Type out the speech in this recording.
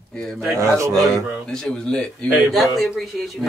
Yeah, man. Thank you so much, bro. This shit was lit. Hey, bro. Definitely appreciate you.